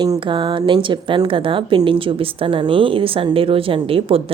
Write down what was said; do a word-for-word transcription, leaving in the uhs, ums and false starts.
ఇంకా నేను చెప్పాను కదా పిండిని చూపిస్తానని. ఇది సండే రోజు అండి, పొద్దున.